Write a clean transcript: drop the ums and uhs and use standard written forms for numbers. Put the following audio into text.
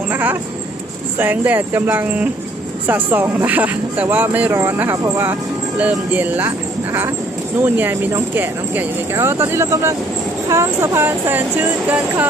นะคะ แสงแดดกำลังสาดส่องนะคะ แต่ว่าไม่ร้อนนะคะ เพราะว่าเริ่มเย็นละนะคะ นู่นไงมีน้องแกะน้องแกะอยู่ใกล้ๆอ๋อตอนนี้เรากำลังข้ามสะพานแสนชื่นกันค่ะ